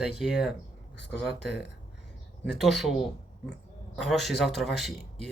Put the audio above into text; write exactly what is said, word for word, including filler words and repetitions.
Дає, як сказати, не то, що гроші завтра ваші.